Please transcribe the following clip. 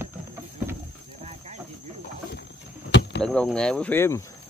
Đừng đồ nghề với phim.